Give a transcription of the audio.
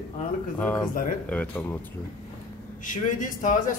Analı kızları kızları. Evet, onu hatırlıyorum. Şivediz taze.